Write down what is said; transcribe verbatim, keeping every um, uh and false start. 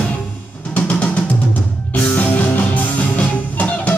(no speech)